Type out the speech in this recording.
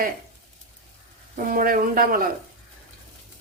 നമ്മുടെ ഉണ്ടമുളക്.